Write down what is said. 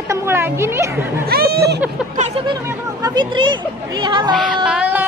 Ketemu lagi nih. Kak siapa namanya? Kak Fitri. Iya, halo. Halo.